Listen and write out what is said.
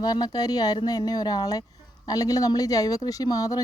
സാധാരണക്കാരിയായിരുന്ന എന്നെ ഒരാളെ, അല്ലെങ്കിൽ നമ്മൾ ഈ ജൈവ കൃഷി മാത്രം.